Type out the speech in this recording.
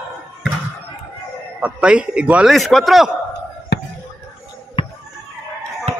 Patay, Iguales, 4.